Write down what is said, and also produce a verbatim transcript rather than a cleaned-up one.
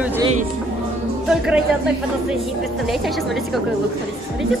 Людей. Только ради одной фотосессии, представляете? А сейчас смотрите, какой лук. Смотрите, смотрите.